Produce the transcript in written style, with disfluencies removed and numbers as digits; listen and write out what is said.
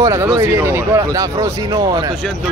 Da dove vieni, Nicola? Da Frosinone. 800